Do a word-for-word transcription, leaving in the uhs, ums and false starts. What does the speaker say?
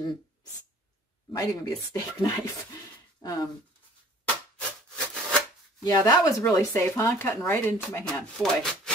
Might even be a steak knife. Um, yeah, that was really safe, huh? Cutting right into my hand. Boy.